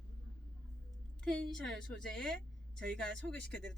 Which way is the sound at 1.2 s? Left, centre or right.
Centre.